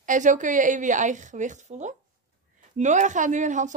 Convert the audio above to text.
En zo kun je even je eigen gewicht voelen. Nora gaat nu een handstand.